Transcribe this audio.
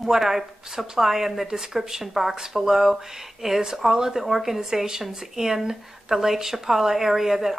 What I supply in the description box below is all of the organizations in the Lake Chapala area that